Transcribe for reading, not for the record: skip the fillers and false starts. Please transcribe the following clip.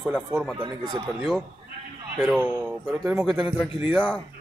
Fue la forma también que se perdió, pero tenemos que tener tranquilidad.